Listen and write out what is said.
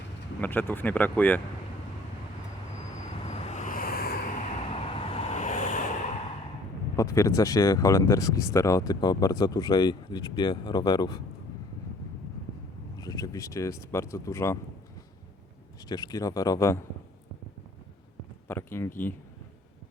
Meczetów nie brakuje. Potwierdza się holenderski stereotyp o bardzo dużej liczbie rowerów. Rzeczywiście jest bardzo dużo. Ścieżki rowerowe, parkingi.